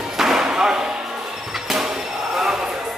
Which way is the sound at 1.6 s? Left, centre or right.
Centre.